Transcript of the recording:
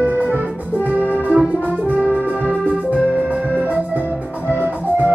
(no speech)